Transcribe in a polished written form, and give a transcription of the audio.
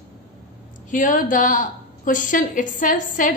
Here the question itself said